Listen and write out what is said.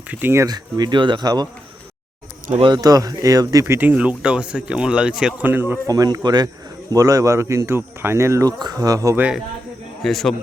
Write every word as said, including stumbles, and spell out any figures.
ফিটিংয়ের video দেখাবো। আপাতত এই অবধি ফিটিং লুকটা অবশ্যই কেমন লাগছে এক্ষুনি তোমরা কমেন্ট করে বলো। এবার কিন্তু ফাইনাল লুক হবে এসব।